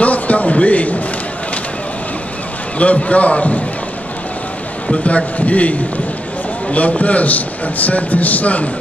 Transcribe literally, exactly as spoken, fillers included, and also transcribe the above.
Not that we love God, but that He loved us and sent His Son.